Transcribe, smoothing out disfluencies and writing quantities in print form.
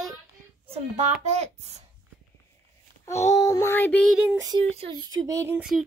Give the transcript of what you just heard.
Some Bop Its. Oh, my bathing suits. Those two bathing suits.